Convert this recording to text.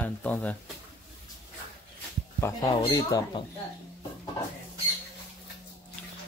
Entonces, pasa ahorita.